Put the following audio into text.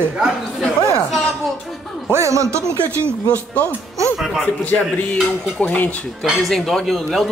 Olha. Olha, mano, todo mundo quietinho, gostou? Você podia abrir um concorrente. Tem o Rezendog e o Léo do